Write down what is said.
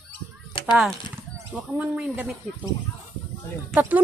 Pa, huwag man mo yung damit nito. Tatlo.